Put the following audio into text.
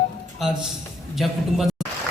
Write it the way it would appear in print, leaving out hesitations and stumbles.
आज ज्या कुटुंबात.